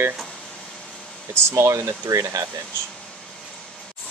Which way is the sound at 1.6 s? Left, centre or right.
Right.